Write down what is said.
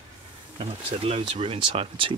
And like I said, loads of room inside for two